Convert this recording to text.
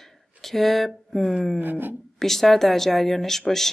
که بیشتر در جریانش باشید.